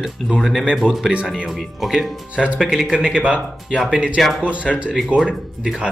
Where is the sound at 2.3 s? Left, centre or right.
Right.